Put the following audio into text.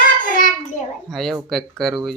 રાખ દેવાય. હા, એવું કંઈક કરવું.